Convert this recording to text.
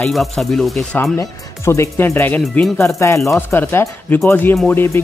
Live आप सभी लोगों के सामने। सो देखते हैं ड्रैगन विन करता है लॉस करता है, because ये मोड एपिक।